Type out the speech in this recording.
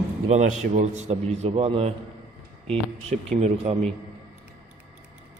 12 V stabilizowane i szybkimi ruchami.